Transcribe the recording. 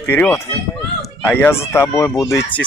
Вперед, а я за тобой буду идти.